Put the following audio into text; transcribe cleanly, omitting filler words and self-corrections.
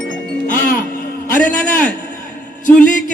हाँ, अरे ना ना, चुली के।